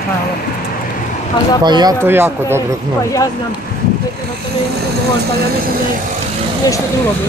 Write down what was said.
Malo. A Pa ja to jako dobro znam. Pa ja znam, ne treba to meni niko govoriti, ali ja mislim da je nešto drugo bilo.